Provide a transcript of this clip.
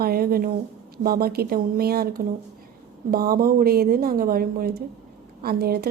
பழகணும், பாபா கிட்ட உண்மையாக இருக்கணும். பாபாவுடையது நாங்கள் வரும்பொழுது அந்த இடத்துல.